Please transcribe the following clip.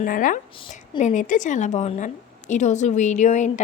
బాగున్నారా? నేనైతే చాలా బాగున్నాను. ఈరోజు వీడియో ఏంటంటే